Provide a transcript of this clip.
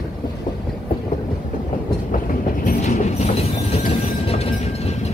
(no speech)